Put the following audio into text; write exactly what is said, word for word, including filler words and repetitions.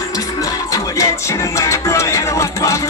Yeah, chilling my bro, yeah, what.